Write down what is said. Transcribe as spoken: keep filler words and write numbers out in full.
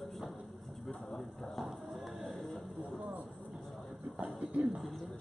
Si tu veux, ça.